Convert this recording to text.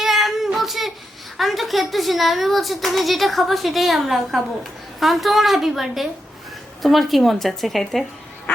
আমি বলছি আমি তো খেতেছি না, আমি বলছি তুমি যেটা খাবো সেটাই আমরা খাবো, কারণ তোমার হ্যাপি বার্থডে। তোমার কি মন চাচ্ছে খাইতে?